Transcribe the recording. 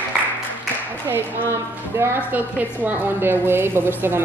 Okay, there are still kids who are on their way, but we're still gonna.